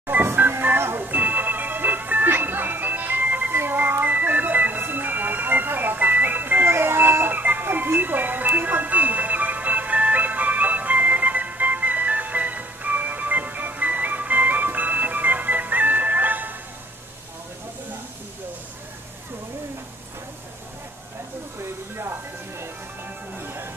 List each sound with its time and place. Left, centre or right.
0.0 s music: right
1.0 s music: right
3.5 s a sound: right
4.0 s music: right
7.3 s music: right
21.9 s music: right